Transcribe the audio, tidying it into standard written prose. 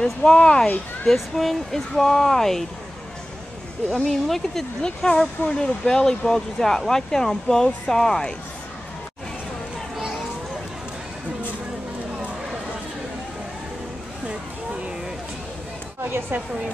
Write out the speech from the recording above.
Is wide. This one is wide. I mean, look how her poor little belly bulges out like that on both sides. They're cute. I guess that's where we